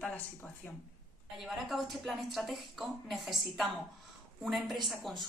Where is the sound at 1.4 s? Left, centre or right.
Centre.